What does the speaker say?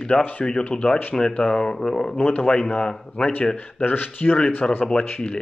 Всегда все идет удачно, это, ну, это война. Знаете, даже Штирлица разоблачили.